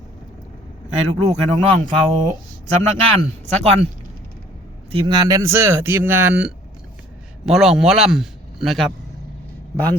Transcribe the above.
ให้ลูกๆ ให้น้องๆ เฝ้าสำนักงานซะก่อน ทีมงานแดนเซอร์ ทีมงานหมอร้องหมอลำนะครับ บาง